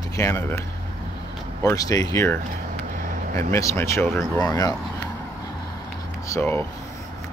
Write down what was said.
To Canada or stay here and miss my children growing up. So.